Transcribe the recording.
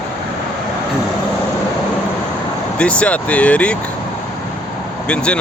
10-й рік. Бензин.